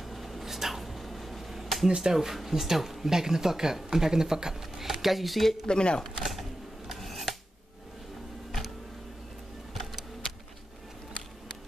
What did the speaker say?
Stove. In the stove. In the stove. I'm backing the fuck up. I'm backing the fuck up. Guys, you see it? Let me know.